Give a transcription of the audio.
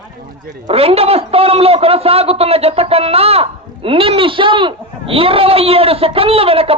రెండవ స్థానంలో కొనసాగుతున్న జత కన్నా నిమిషం 27 సెకండ్లు వెనక.